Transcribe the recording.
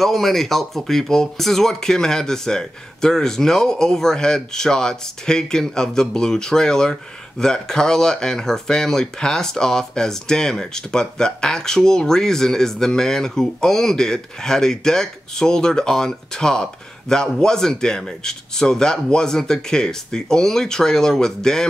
So many helpful people. This is what Kim had to say. There is no overhead shots taken of the blue trailer that Karla and her family passed off as damaged, but the actual reason is the man who owned it had a deck soldered on top that wasn't damaged, so that wasn't the case. The only trailer with damage